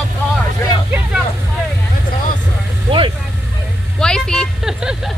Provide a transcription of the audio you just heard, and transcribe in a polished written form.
That's awesome. Wife. Wifey.